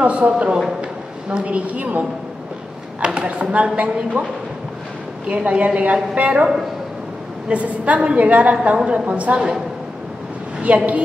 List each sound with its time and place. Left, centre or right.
0.0 s a woman's voice: right
3.2 s a woman's voice: right
5.3 s a woman's voice: right
10.7 s a woman's voice: right